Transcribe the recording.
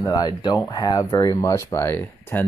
That I don't have very much, but I tend